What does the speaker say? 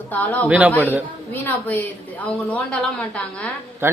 வீணா போயிடுது. வீணா போயிடுது. அவங்க நோண்டலாம் மாட்டாங்க.